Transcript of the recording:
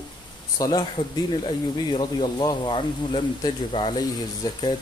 صلاح الدين الأيوبي رضي الله عنه لم تجب عليه الزكاة.